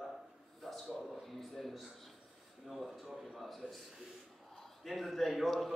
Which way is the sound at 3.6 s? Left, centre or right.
Centre.